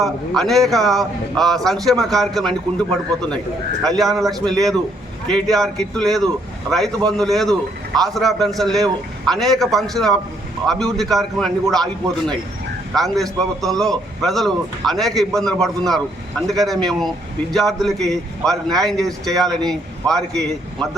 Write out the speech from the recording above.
అనేక సంక్షేమ కార్యక్రమాలు అన్ని కుంటుపడిపోతున్నాయి. కళ్యాణ లక్ష్మి లేదు, కేటీఆర్ కిట్టు లేదు, రైతు బంధు లేదు, ఆసరా పెన్షన్ లేవు. అనేక ఫంక్షన్ అభివృద్ధి కార్యక్రమాలు అన్నీ కూడా ఆగిపోతున్నాయి. కాంగ్రెస్ ప్రభుత్వంలో ప్రజలు అనేక ఇబ్బందులు పడుతున్నారు. అందుకనే మేము విద్యార్థులకి వారికి న్యాయం చేయాలని వారికి మద్దతు.